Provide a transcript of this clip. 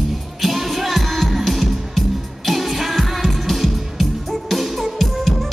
Can't run, can't hide.